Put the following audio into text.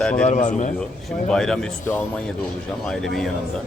Var mı? Oluyor. Şimdi bayram üstü Almanya'da olacağım ailemin yanında.